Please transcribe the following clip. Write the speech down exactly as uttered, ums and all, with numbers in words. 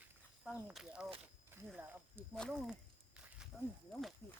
ฟังนี่สิเอานี่ล่ะเอาพริกมาลง ฟังนี่สิลงบักพริก